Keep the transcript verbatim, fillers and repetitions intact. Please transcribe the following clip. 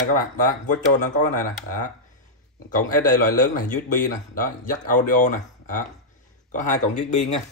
Các bạn đó, Voltron nó có cái này nè, đó. Cổng ét đê loại lớn này, u ét bê nè, đó, jack audio nè, đó. Có hai cổng u ét bê nha.